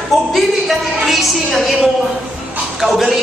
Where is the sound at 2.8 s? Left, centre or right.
Centre.